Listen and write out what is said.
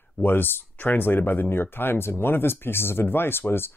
was translated by the New York Times, and one of his pieces of advice was